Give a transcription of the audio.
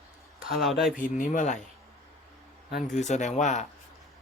ถ้าเราได้ pin นี้เมื่อไหร่ นั่นคือแสดงว่า